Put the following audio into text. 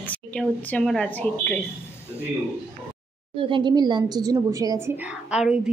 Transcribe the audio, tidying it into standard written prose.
এটা হচ্ছে আমার আজকের ড্রেস। তো এখানটি আমি লাঞ্চের জন্য বসে গেছি, আর ওই।